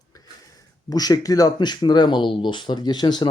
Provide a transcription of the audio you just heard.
Bu şekliyle 60 bin liraya mal oldu dostlar. Geçen sene